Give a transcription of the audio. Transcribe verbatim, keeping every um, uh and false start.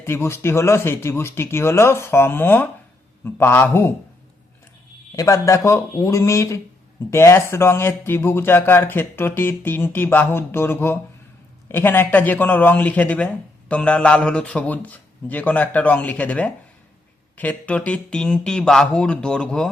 ত্রিভুজটি হলো, সেই ত্রিভুজটি কি হলো? সমবাহু। এবার দেখো, উর্মির ড্যাশ রঙের ত্রিভুজাকার ক্ষেত্রটি তিনটি বাহুর দৈর্ঘ্য। এখানে একটা যে কোনো রং লিখে দিবে তোমরা, লাল, হলুদ, সবুজ, যে কোনো একটা রং লিখে দেবে। ক্ষেত্রটি তিনটি বাহুর দৈর্ঘ্য।